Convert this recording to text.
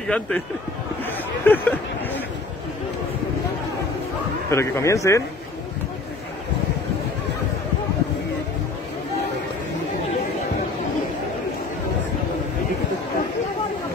Gigante. Pero que comiencen.